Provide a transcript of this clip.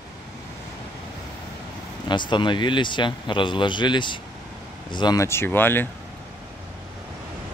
Остановились, разложились, заночевали.